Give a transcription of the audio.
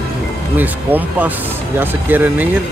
Mis compas ya se quieren ir.